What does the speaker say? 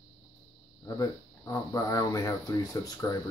I bet, but I only have 3 subscribers.